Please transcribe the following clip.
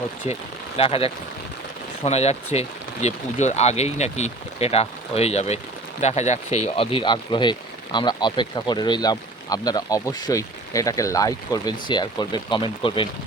হচ্ছে। দেখা যাক, শোনা যাচ্ছে যে পুজোর আগেই নাকি এটা হয়ে যাবে। দেখা যাক, সেই অধীর আগ্রহে আমরা অপেক্ষা করে রইলাম। আপনারা অবশ্যই এটাকে লাইক করবেন, শেয়ার করবেন, কমেন্ট করবেন।